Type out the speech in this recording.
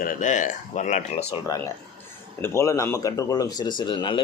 வரலாற்றில் சொல்கிறாங்க. இது போல் நம்ம கற்றுக்கொள்ளும் சிறு சிறு நல்ல.